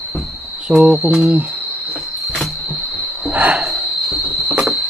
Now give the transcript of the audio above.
So kung